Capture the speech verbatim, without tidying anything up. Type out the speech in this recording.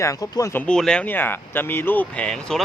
อย่างครบถ้วนสมบูรณ์แล้วเนี่ยจะมีรูปแผงโซลา